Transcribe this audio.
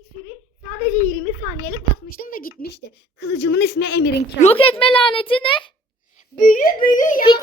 İksiri sadece 20 saniyelik basmıştım ve gitmişti. Kılıcımın ismi Emir'in Yok etme laneti ne? Büyü büyü ya.